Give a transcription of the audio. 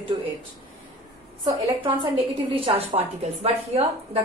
To it. So electrons are negatively charged particles, but here the